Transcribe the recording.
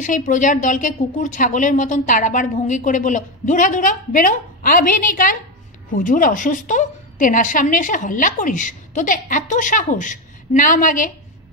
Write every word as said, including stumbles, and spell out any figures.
সেই প্রজার দলকে কুকুর ছাগলের মতন তাড়াবার ভঙ্গি করে বলল, দূরা দূরা বেরো, আভি নিকাল। হুজুর অসুস্থ, তেনার সামনে এসে হল্লা করিস, তোদের এত সাহস, নাম আগে।